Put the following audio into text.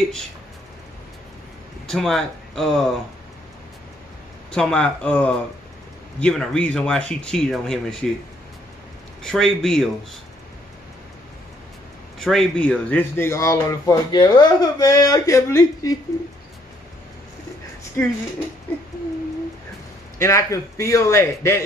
Bitch. To my giving a reason why she cheated on him and shit. Trey Bills. Trey Bills. This nigga all on the fucking game. Oh man, I can't believe you. Excuse me. And I can feel that. That